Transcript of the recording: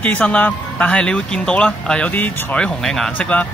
機身啦，但係你會見到啦，有啲彩虹嘅顏色啦。